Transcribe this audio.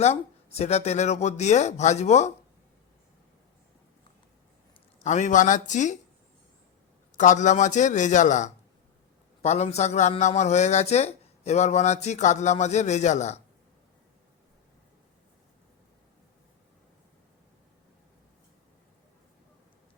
সেটা তেলের ওপর দিয়ে ভাজবো। আমি বানাচ্ছি কাতলা মাছের রেজালা। পালং শাক রান্না আমার হয়ে গেছে, এবার বানাচ্ছি কাতলা মাছের রেজালা।